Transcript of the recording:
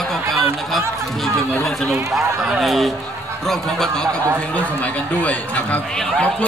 เก่าๆนะครับที่ขึ้นมาร่วมสนุกใน รอบของบัตรเหมากับบทเพลงร่วมสมัยกันด้วยนะครับขอบคุณ